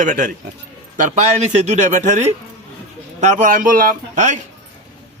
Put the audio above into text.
Battery, তার পায়ে নিচে দুইটা ব্যাটারি। তারপর আমি বললাম, এই।